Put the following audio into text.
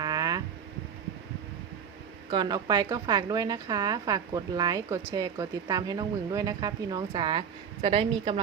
ก่อนออกไปก็ฝากด้วยนะคะ ฝากกดไลค์ กดแชร์ กดติดตามให้น้องหวึงด้วยนะคะ พี่น้องจ๋า จะได้มีกำลัง